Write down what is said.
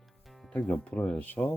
택 옆으로 해서.